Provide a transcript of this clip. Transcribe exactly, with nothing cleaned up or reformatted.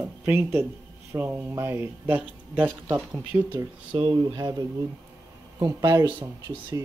Printed from my des- desktop computer, so you have a good comparison to see.